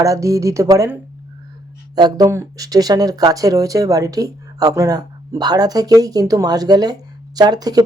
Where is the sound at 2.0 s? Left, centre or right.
Centre.